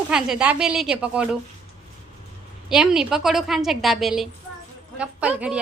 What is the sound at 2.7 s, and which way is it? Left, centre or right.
A woman's voice, centre.